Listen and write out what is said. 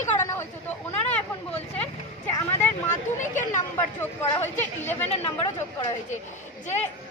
করানো হয়েছে। তো ওনারা এখন বলছেন যে আমাদের মাধ্যমিকের নাম্বার যোগ করা হয়েছে, 11-এর নাম্বারও যোগ করা হয়েছে। যে।